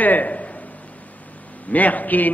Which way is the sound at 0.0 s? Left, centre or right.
Left.